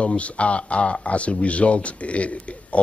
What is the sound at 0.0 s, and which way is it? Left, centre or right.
Speech, left.